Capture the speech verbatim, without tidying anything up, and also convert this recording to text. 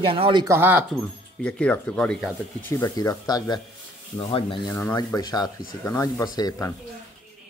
Igen, Alika hátul. Ugye kiraktuk Alikát a kicsibe, kirakták, de na, hagyj menjen a nagyba, és átviszik a nagyba szépen.